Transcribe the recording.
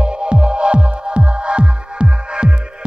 (no speech)